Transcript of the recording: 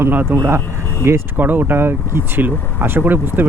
না, তোমরা গেস্ট করো ওটা কি ছিল, আশা করে বুঝতে।